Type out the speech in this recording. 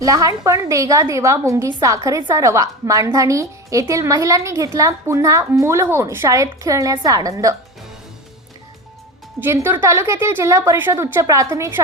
लहानपण देगा देवा मुंगी साखरेचा रवा. मांधाणी येथील महिलांनी घेतला पुन्हा मूल होऊन शाळेत खेळण्याचा आनंद. जिंतूर तालुक्यातील जिल्हा परिषद उच्च प्राथमिक.